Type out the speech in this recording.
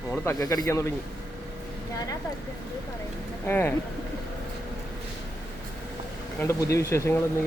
മോള് തഗ്ഗൊക്കെ അടിക്കാൻ തുടങ്ങി. കണ്ട പുതിയ വിശേഷങ്ങൾ എന്തെങ്കിലും?